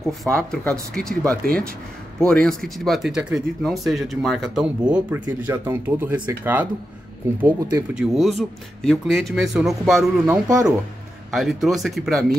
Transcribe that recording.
Cofap, trocado os kits de batente. Porém, os kits de batente, acredito, não seja de marca tão boa, porque eles já estão todo ressecado, com pouco tempo de uso. E o cliente mencionou que o barulho não parou. Aí ele trouxe aqui para mim.